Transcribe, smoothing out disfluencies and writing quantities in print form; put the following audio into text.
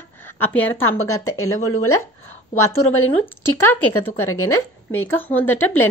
අපි අර තම්බගත්ත එළවලු වල වතුර වලිනුත් ටිකක් එකතු කරගෙන මේක හොඳට බ්ලෙන්ඩ්.